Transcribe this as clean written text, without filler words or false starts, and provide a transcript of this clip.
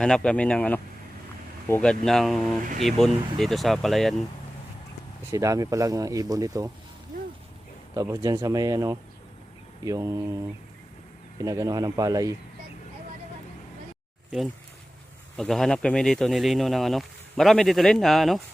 Hanap kami ng ano, pugad ng ibon dito sa palayan. Kasi dami pa lang ng ibon dito. Tapos dyan sa may ano, yung pinaganuhan ng palay. Yun. Maghahanap kami dito ni Lino ng ano. Marami dito, Lin, na ano.